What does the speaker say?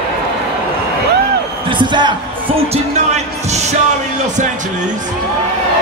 This is our 49th show in Los Angeles.